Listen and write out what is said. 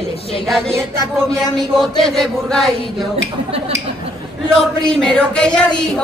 Leche galleta con mi amigote de Burgaillo. Lo primero que ella dijo.